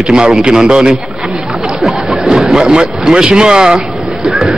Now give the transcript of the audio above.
Viti maalum Kinondoni. Mheshimiwa.